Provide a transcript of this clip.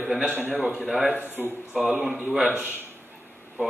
Prenešen njegov kirajet su Kalun i Verš. Po